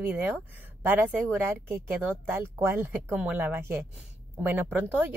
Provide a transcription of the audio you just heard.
Video para asegurar que quedó tal cual como la bajé. Bueno, pronto yo